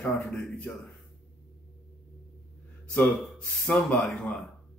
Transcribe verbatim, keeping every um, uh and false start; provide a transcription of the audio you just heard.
Contradict each other. So somebody's lying.